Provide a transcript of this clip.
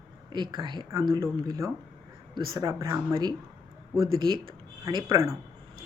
एक आहे अनुलोम विलोम, दुसरा भ्रामरी, उद्गीत आणि प्रणव.